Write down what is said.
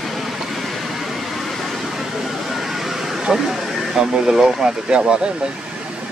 អមើលគីឡូមកទៅផ្ទះបាត់ហើយមិញ។